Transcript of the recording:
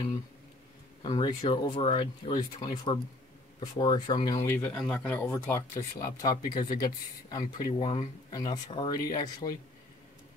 And ratio override, it was 24 before, so I'm going to leave it. I'm not going to overclock this laptop because it gets, I'm pretty warm enough already, actually.